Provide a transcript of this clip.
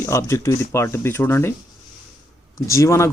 Objective, ఇది part B చూడండి. జీవన.